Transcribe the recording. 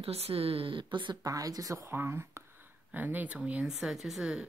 都是不是白就是黄，那种颜色就是。